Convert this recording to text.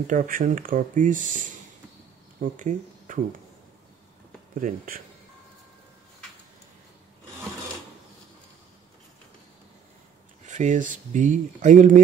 Option copies, okay, 2, print. Face B. I will make.